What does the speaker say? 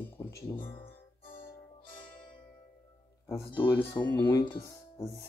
Continuar. As dores são muitas, as